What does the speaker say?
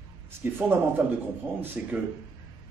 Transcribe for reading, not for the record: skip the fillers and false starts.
Ce qui est fondamental de comprendre, c'est que